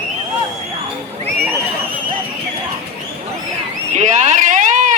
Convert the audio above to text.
యారే?